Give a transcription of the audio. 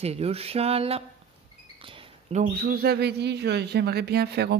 C'est le châle. Donc je vous avais dit, j'aimerais bien faire au